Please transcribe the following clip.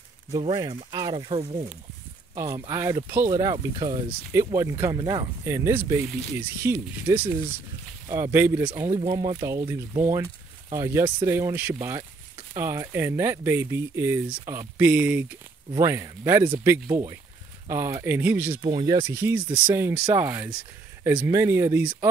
the ram out of her womb. I had to pull it out because it wasn't coming out. And this baby is huge. This is a baby that's only 1 month old. He was born yesterday on the Shabbat. And that baby is a big ram. That is a big boy. And he was just born yesterday. He's the same size as many of these